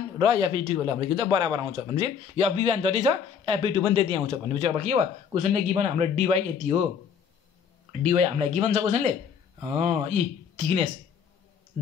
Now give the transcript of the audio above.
र FB टूको value हाम्रो के हुन्छ? बराबर आउँछ। भनेपछि एफबी वान जति छ, एफबी टू पनि त्यति आउँछ। भनेपछि अब के भयो? क्वेसनले गिभन हाम्रो डिवाई यति हो। डिवाई हामीलाई गिभन छ क्वेसनले। यी थिकनेस।